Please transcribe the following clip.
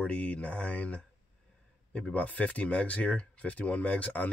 49, maybe about 50 megs here, 51 megs on